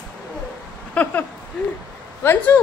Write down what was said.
Vanshu.